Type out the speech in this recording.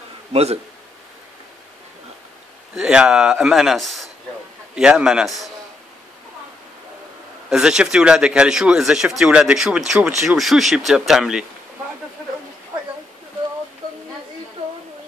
מה זה? يا ام انس، يا ام انس، إذا شفتي اولادك هلا شو، إذا شفتي اولادك شو شي بتعملي؟ بعد فرقهم بحياتي.